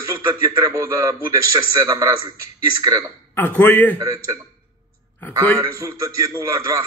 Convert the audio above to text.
Rezultat je trebao da bude 6-7 razlike, iskreno. A koji je? Rečeno. A rezultat je 0-2.